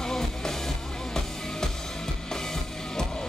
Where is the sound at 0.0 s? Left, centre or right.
Centre.